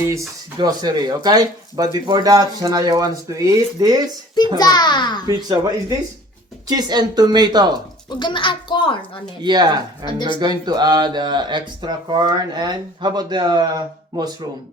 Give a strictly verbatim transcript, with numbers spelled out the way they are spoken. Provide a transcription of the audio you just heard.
This grocery, okay? But before that, Shania wants to eat this Pizza! Pizza. What is this? Cheese and tomato. We're gonna add corn on it. Yeah, and we're going to add uh, extra corn and how about the mushroom?